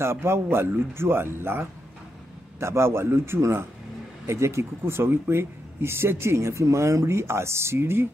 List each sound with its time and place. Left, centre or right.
0.0 s speech: right